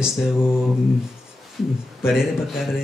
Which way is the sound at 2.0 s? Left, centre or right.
Centre.